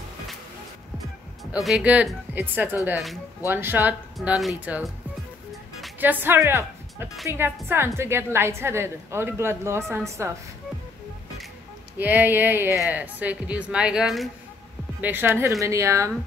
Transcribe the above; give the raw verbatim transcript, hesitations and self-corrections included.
Okay, good. It's settled then. One shot, none lethal. Just hurry up. I think I'm starting to get lightheaded. All the blood loss and stuff. Yeah, yeah, yeah. So you could use my gun. Make sure and hit him in the arm.